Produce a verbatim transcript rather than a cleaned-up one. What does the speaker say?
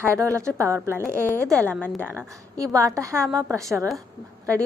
Hydro electric power പ്ലാന്റിൽ ഏത് എലമെന്റാണ് ഈ water hammer pressure reduce.